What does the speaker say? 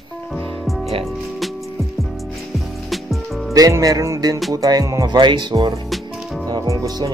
Yan. Then, meron din po tayong mga visor na kung gusto.